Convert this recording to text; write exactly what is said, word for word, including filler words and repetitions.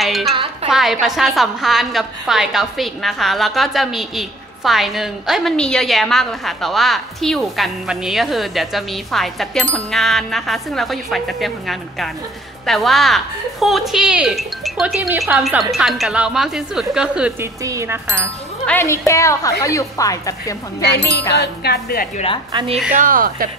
ฝ่ายประชาสัมพันธ์กับฝ่ายกราฟิกนะคะ แล้วก็จะมีอีกฝ่ายหนึ่งเอ้ยมันมีเยอะแยะมากเลยค่ะ แต่ว่าที่อยู่กันวันนี้ก็คือเดี๋ยวจะมีฝ่ายจัดเตรียมผลงานนะคะ ซึ่งเราก็อยู่ฝ่ายจัดเตรียมผลงานเหมือนกัน แต่ว่าผู้ที่ผู้ที่มีความสำคัญกับเรามากที่สุดก็คือจีจี้นะคะไอยอันนี้แก้วค่ะ ก็อยู่ฝ่ายจัดเตรียมผลงาน นี่ก็การเดือดอยู่นะ อันนี้ก็จัด